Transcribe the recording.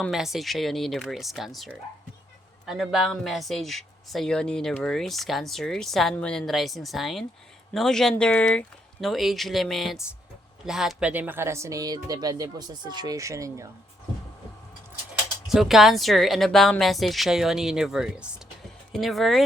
Message sa'yo ni Universe, Cancer? Ano ba ang message sa'yo ni Universe, Cancer? Sun, Moon, and Rising Sign. No gender, no age limits. Lahat pwede makaresonate. Depende po sa situation ninyo. So, Cancer, ano ba ang message sa'yo ni Universe? Universe,